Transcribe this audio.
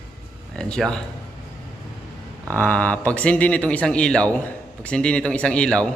Ayan siya. Pagsindi nitong isang ilaw,